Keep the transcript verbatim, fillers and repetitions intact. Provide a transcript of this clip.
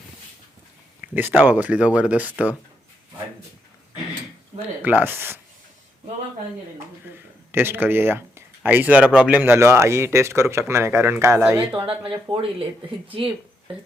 दिसता बा कसली जबरदस्त. बरे. क्लास. बाबा काय गेले ना. टेस्ट करूया या. आईचा जरा प्रॉब्लेम झालो, आई टेस्ट करू शकणार नाही, कारण काय आला आई तोंडात माझ्या फोड इले, जीभ.